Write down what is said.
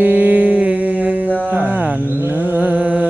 Kana.